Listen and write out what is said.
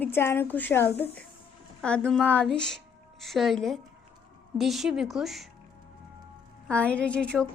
Bir tane kuş aldık. Adı Maviş. Şöyle. Dişi bir kuş. Ayrıca çok